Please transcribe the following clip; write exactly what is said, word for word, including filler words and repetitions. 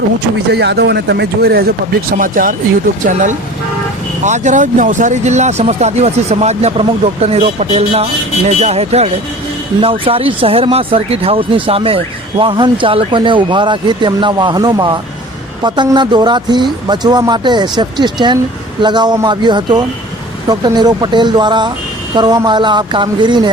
હું છું વિજય યાદવ અને તમે જોઈ રહ્યા છો પબ્લિક સમાચાર યુટ્યુબ ચેનલ. આજરોજ નવસારી જિલ્લા સમસ્ત આદિવાસી સમાજના પ્રમુખ ડૉક્ટર નીરવ પટેલના નેજા હેઠળ નવસારી શહેરમાં સર્કિટ હાઉસની સામે વાહન ચાલકોને ઊભા રાખી તેમના વાહનોમાં પતંગના દોરાથી બચવા માટે સેફ્ટી સ્ટેન્ડ લગાવવામાં આવ્યો હતો. ડૉક્ટર નીરવ પટેલ દ્વારા કરવામાં આવેલા આ કામગીરીને.